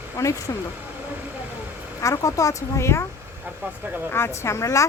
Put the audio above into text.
অনেক সুন্দর। আর কত আছে ভাইয়া? আর 5টা কালার। আচ্ছা, আমরা লাস্ট।